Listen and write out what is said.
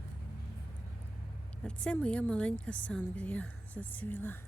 А це моя маленька сангрія зацвіла.